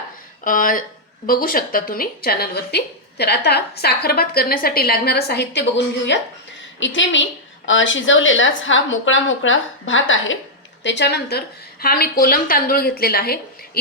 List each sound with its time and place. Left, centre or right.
0.4 s a woman's voice: left